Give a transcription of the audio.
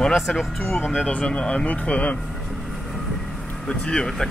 Voilà, c'est le retour, on est dans un autre petit taxi.